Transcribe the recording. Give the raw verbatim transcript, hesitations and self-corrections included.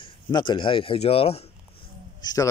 نقل هاي الحجارة. اشتغل.